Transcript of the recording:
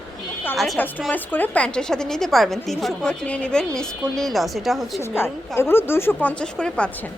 আচ্ছা, কাস্টমাইজ করে প্যান্টের সাথে নিতে পারবেন। 300 পয়েন্ট নিয়ে নেবেন, মিস করলেই লস। এটা হচ্ছে মেরুন, এগুলো 250 করে পাচ্ছেন।